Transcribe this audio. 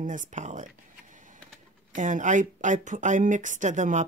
This palette. And I mixed them up.